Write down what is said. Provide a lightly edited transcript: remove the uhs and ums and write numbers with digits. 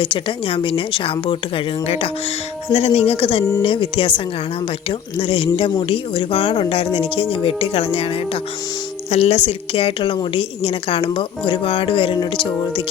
വെച്ചിട്ട് ഞാൻ പിന്നെ ഷാമ്പു ഇട്ട് കഴുകും കേട്ടോ. അന്നേരം നിങ്ങൾക്ക് തന്നെ വ്യത്യാസം കാണാൻ പറ്റും. അന്നേരം എന്റെ മുടി ഒരുപാടുണ്ടായിരുന്നു എനിക്ക്, ഞാൻ വെട്ടിക്കളഞ്ഞാണ് കേട്ടോ. നല്ല സിൽക്കി ആയിട്ടുള്ള മുടി ഇങ്ങനെ കാണുമ്പോൾ ഒരുപാട് പേരെന്നോട് ചോദിക്കും.